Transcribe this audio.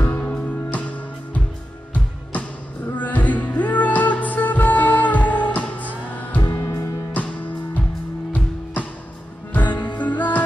The rainy roads of our own town. Many the